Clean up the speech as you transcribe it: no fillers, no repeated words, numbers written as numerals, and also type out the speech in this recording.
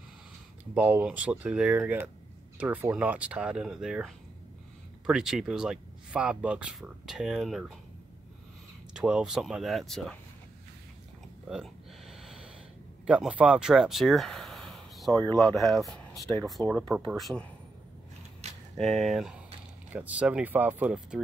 The ball won't slip through there. I got 3 or 4 knots tied in it there. Pretty cheap. It was like $5 for 10 or 12, something like that. So, but got my 5 traps here. That's all you're allowed to have, state of Florida, per person. And got 75 foot of 3.